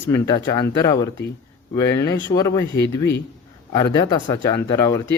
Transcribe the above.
मिनिटाच्या अंतरावरती, वेळणेश्वर व हेदवी अर्ध्या तासाच्या अंतरावरती.